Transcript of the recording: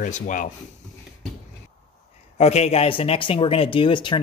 As well. Okay guys, the next thing we're going to do is turn